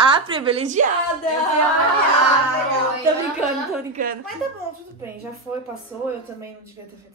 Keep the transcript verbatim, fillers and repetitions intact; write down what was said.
A privilegiada! Ah, tô brincando, tô brincando. Mas tá bom, tudo bem. Já foi, passou. Eu também não devia ter feito.